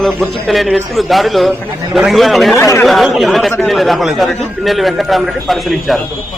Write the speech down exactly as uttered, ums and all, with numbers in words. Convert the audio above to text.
గుర్తు తెలియని వ్యక్తులు దాడిలో ధ్వంసమైన వైఎస్ఆర్ విగ్రహాన్ని ఎమ్మెల్యే పిన్నెల్లి రామకృష్ణారెడ్డి, పిన్నెల్లి వెంకటరామరెడ్డి పరిశీలించారు.